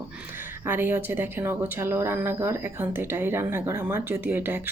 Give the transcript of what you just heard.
আর এই হচ্ছে দেখেন অগোছালো রান্নাঘর। এখন তো এটাই রান্নাঘর আমার, যদিও এটা এক